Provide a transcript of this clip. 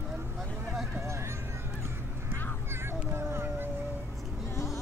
何もないから、右。